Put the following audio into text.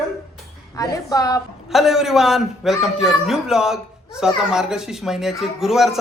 अरे बाप. Hello everyone, welcome to your new blog. So आता मार्गशीर्ष महिन्याचे गुरुवारचा.